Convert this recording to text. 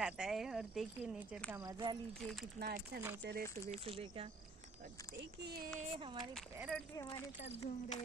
आता है। और देखिए नेचर का मज़ा लीजिए, कितना अच्छा नेचर है सुबह सुबह का। और देखिए हमारे पैरोट भी हमारे साथ घूम रहे।